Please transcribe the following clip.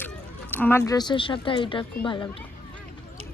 আমার ড্রেসের সাথে এটা খুব ভালো লাগতো।